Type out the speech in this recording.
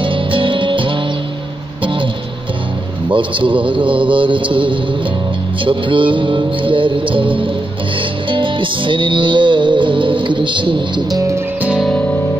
Martılar ağlardı çöplüklerde, biz seninle gülüşürdük.